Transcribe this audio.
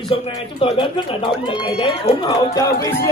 Arizona chúng tôi đến rất là đông lần này để ủng hộ cho VCA.